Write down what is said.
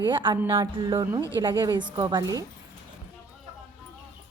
అన్నాటిల్లోనూ ఇలాగే వేసుకోవాలి.